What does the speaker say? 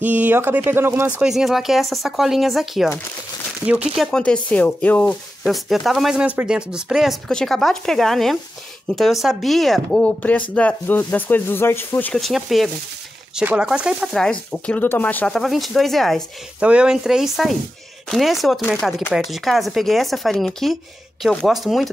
E eu acabei pegando algumas coisinhas lá, que é essas sacolinhas aqui, ó. E o que que aconteceu? Eu tava mais ou menos por dentro dos preços, porque eu tinha acabado de pegar, né? Então eu sabia o preço das coisas dos hortifruti que eu tinha pego. Chegou lá, quase caí pra trás. O quilo do tomate lá tava R$ 22. Então eu entrei e saí. Nesse outro mercado aqui perto de casa, eu peguei essa farinha aqui, que eu gosto muito.